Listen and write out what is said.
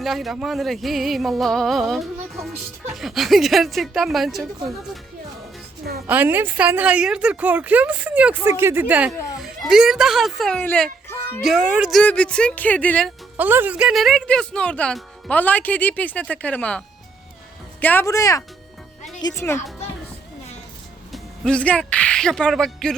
Bismillahirrahmanirrahim. Allah. Allah'ına kavuştu. Gerçekten ben çok korkuyorum. Bana bakıyor. Annem sen hayırdır, korkuyor musun yoksa kediden? Bir daha söyle. Gördüğü bütün kediler. Allah Rüzgar nereye gidiyorsun oradan? Vallahi kediyi peşine takarım ha. Gel buraya. Gitme. Anne, kedi atlar üstüne. Rüzgar yapar bak.